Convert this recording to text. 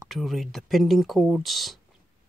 To read the pending codes.